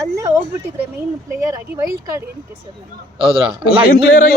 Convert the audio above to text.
ಅಲ್ಲೇ ಹೋಗ್ಬಿಟ್ಟಿದ್ರೆ main player ಆಗಿ, wild card ಏನಕ್ಕೆ ಸರ್ ನಮ್ಗೆ? ಹೌದ್ರಾ? ಅಲ್ಲ, ಮೇನ್ ಪ್ಲೇಯರ್ ಆಗಿ.